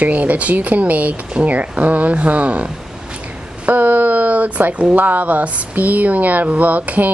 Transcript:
That you can make in your own home. Oh, looks like lava spewing out of a volcano.